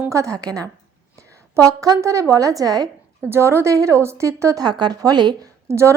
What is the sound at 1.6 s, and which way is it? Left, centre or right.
A woman's voice, right.